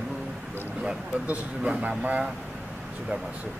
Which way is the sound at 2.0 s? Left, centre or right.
Right.